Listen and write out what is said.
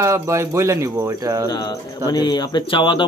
ভাই বইলা নিব এটা। মানে আপনার চাওয়া দাম।